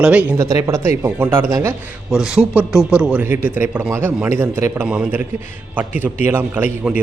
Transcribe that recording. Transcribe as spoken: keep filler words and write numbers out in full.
போலவே இந்த திரைப்படத்தை இப்போ கொண்டாடுதாங்க. ஒரு சூப்பர் டூப்பர் ஒரு ஹிட் திரைப்படமாக மனிதன் திரைப்படம் அமைந்திருக்கு. பட்டி தொட்டியெல்லாம் கலக்கி கொண்டு.